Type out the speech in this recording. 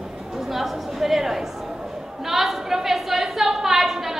Os nossos super-heróis. Nossos professores são parte da